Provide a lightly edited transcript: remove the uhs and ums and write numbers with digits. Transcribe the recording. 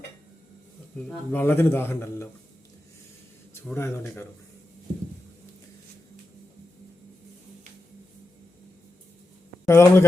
വെള്ളത്തിന് ദാഹമുണ്ടല്ലോ, ചൂടായതുകൊണ്ടേ കയറും. നമ്മൾ.